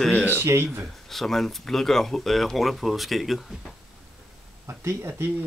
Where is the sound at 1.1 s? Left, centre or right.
Centre.